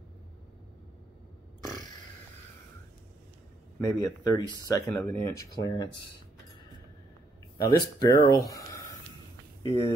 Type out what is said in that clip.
Maybe a 32nd of an inch clearance. Now this barrel is